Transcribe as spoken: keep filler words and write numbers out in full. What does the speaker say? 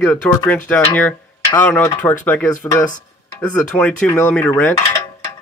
Get a torque wrench down here. I don't know what the torque spec is for this. This is a twenty-two millimeter wrench.